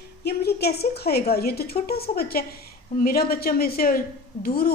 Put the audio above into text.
ये मुझे कैसे खाएगा, ये तो छोटा सा बच्चा है, मेरा बच्चा मेरे से दूर।